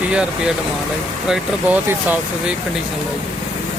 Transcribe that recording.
30,000 روپے ڈیمانڈ ہے جی۔ ٹریکٹر بہت ہی صاف ستھری کنڈیشن دا جی۔